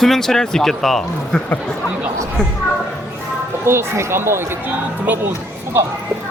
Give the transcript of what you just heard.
투명 처리할 수 있겠다. 그러니까 어떠셨습니까? 한번 이렇게 쭉 둘러본 소감.